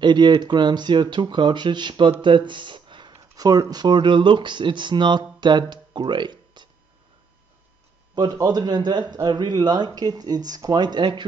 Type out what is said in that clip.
88 gram CO2 cartridge, but that's for the looks, it's not that great. But other than that, I really like it. It's quite accurate.